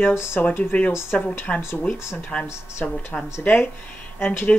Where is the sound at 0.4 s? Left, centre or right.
Left.